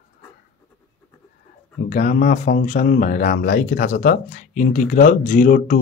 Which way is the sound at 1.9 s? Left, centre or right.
Left.